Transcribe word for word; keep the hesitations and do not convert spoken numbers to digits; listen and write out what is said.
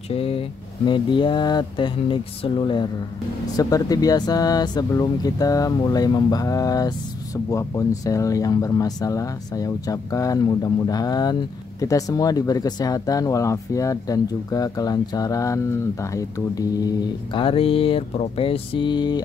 C, Media Teknik Seluler. Seperti biasa, sebelum kita mulai membahas sebuah ponsel yang bermasalah, saya ucapkan mudah-mudahan kita semua diberi kesehatan walafiat dan juga kelancaran, entah itu di karir, profesi,